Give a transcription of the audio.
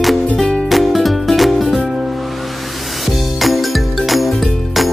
(no speech)